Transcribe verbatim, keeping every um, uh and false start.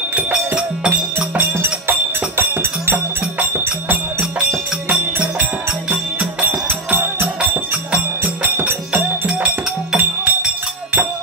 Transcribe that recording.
(no speech)